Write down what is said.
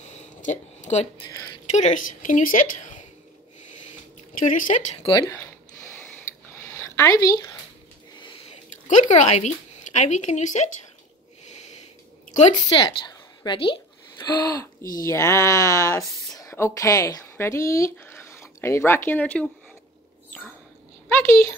Sit. Good. Tutors, can you sit? Tutors, sit. Good. Ivy. Good girl, Ivy. Ivy, can you sit? Good sit. Ready? Yes. Okay. Ready? I need Rocky in there too. Rocky.